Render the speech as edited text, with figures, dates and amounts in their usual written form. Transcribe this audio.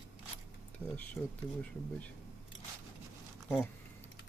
Та що ти будеш робити? О.